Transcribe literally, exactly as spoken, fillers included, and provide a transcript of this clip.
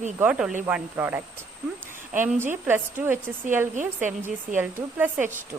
We got only one product. Mg plus two H C L gives M G C L two plus H two.